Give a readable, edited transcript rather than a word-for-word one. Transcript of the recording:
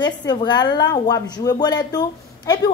Resevwa l, w ap jwe bolèt ou, epi.